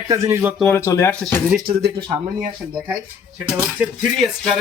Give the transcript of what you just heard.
একটা জিনিস বর্তমানে চলে আসছে, সেই জিনিসটা যদি একটু সামনে নিয়ে আসেন দেখাই, সেটা হচ্ছে 3 স্টার।